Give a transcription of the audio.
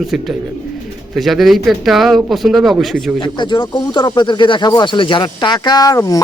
টাইপের। তো যাদের এই পেয়ারটা পছন্দ হবে অবশ্যই যোগাযোগ। একটা জোড়া কবুতর আপনাদেরকে দেখাবো। আসলে যারা টাকার